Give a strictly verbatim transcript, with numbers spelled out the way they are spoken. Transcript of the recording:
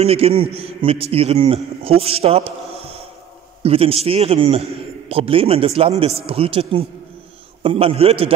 Königin mit ihrem Hofstab über den schweren Problemen des Landes brüteten und man hörte